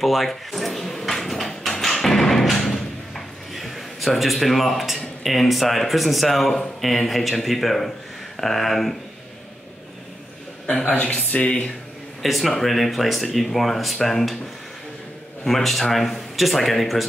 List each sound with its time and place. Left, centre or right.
0.0 s a sound: centre
8.4 s speech: centre
10.7 s speech: left
12.2 s speech: centre
15.4 s speech: centre